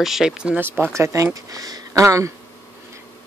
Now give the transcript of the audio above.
Shape than this box, I think.